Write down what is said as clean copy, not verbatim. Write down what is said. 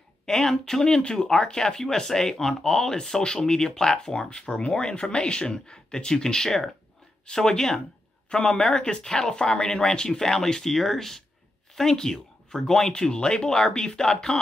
And tune in to R-CALF USA on all its social media platforms for more information that you can share. So again, from America's cattle farming and ranching families to yours, thank you for going to labelourbeef.com.